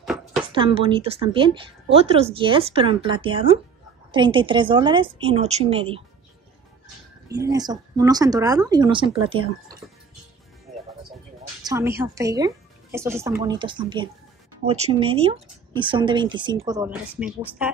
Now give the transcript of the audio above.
Están bonitos también. Otros Guess, pero en plateado. $33 en 8.5. Miren eso. Unos en dorado y unos en plateado. Tommy Hilfiger. Estos están bonitos también. 8.5 y son de $25. Me gusta.